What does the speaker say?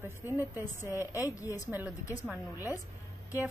Απευθύνεται σε έγκυες μελλοντικές μανούλες και